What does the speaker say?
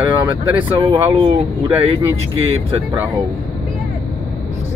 Tady máme tenisovou halu u D1 před Prahou.